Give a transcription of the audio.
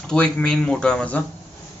तो एक main motto आहे माझा.